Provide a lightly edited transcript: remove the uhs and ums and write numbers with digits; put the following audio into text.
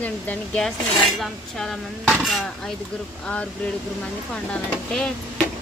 దాన్ని గ్యాస్ మీద వండుదాం. చాలామంది ఒక ఐదుగురు, ఆరుగురు, ఏడుగురు మందికి వండాలంటే.